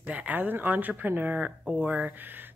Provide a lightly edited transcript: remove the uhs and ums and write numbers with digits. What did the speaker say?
That as an entrepreneur or